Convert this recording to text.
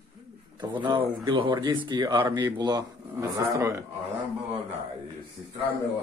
То вона в білогвардійській армії була медсестрою. Она была, да, и сестра.